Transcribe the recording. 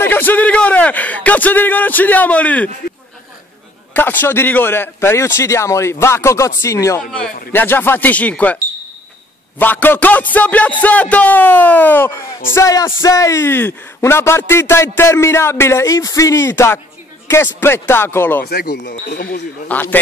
Calcio di rigore! Calcio di rigore, uccidiamoli! Calcio di rigore per gli uccidiamoli. Va Cocozzigno, ne ha già fatti 5. Va Cocozza piazzato! 6-6! Una partita interminabile, infinita. Che spettacolo!